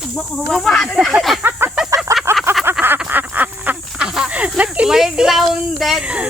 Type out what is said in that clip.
May grounded.